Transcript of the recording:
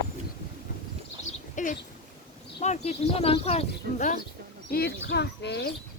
Evet, marketin hemen karşısında bir kahve.